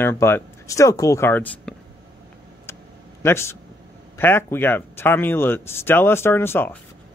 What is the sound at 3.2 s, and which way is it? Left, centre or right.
A man's voice, centre.